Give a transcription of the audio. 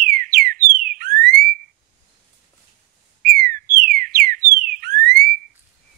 (no speech)